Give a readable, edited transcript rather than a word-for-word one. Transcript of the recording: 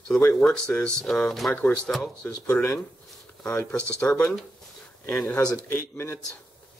So the way it works is microwave style. So just put it in, you press the start button, and it has an 8-minute.